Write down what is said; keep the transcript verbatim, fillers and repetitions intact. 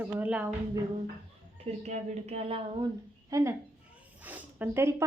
सगळं लावून बिवून, खिडक्या बिडक्या लावून, है ना? पण तरी.